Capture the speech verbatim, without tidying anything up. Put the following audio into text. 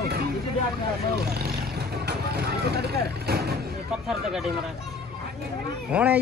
पत्थर ते गड्डी मरा। हुण।